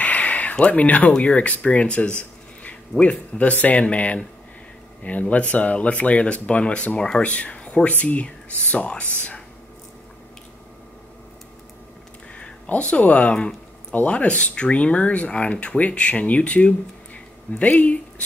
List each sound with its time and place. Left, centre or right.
0.0 s speech: left
12.6 s speech: left